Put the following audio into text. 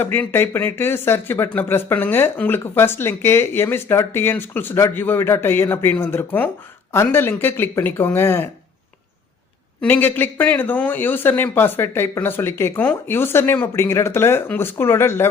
அப்படின்னு டைப் பண்ணிவிட்டு சர்ச் பட்டனை ப்ரெஸ் பண்ணுங்கள். உங்களுக்கு ஃபர்ஸ்ட் லிங்கே emis.tnschools.gov.in அப்படின்னு வந்திருக்கும். அந்த லிங்கை கிளிக் பண்ணிக்கோங்க. நீங்கள் click பண்ணினதும் user name password type பண்ண சொல்லி கேட்கும். யூசர் நேம் அப்படிங்கிற இடத்துல உங்கள் ஸ்கூலோட 11